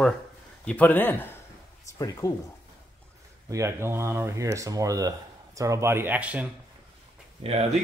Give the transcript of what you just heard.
You put it in. It's pretty cool. We got going on over here some more of the throttle body action. Yeah, these.